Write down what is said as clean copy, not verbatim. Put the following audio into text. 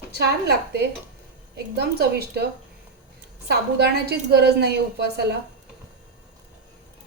छान लागते, एकदम चविष्ट. साबुदाण्याचीच गरज नाही आहे उपवासाला.